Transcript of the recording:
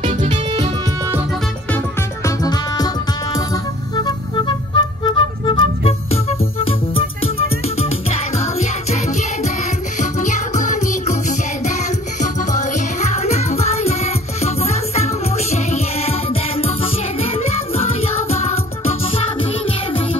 Krakowiaczek jeden, miał koników 7, pojechał na wojnę, został mu się jeden. 7 lat wojował, szabli nie wyjął.